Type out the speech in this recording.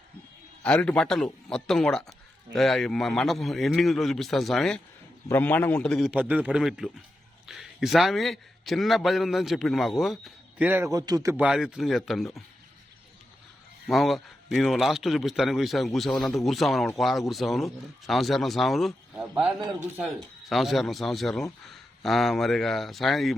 అరటి బట్టలు మొత్తం కూడా మండపం ఎండింగ్లో చూపిస్తాను స్వామి. బ్రహ్మాండంగా ఉంటుంది. ఇది 18 పడిమెట్లు. ఈ స్వామి చిన్న భజన ఉందని చెప్పిండు మాకు. తీరా ఇక్కడికి వచ్చి చూస్తే భారీ ఎత్తున చేస్తాడు. మామూలుగా నేను లాస్ట్ చూపిస్తాను. ఈ స్వామి గురుసాములు అంతా గురుసాములు అన్నమాట. కోడ గురుసాములు, సంవత్సరం సాములు, సంవత్సరం సంవత్సరం. మరి ఇక సాయం ఈ.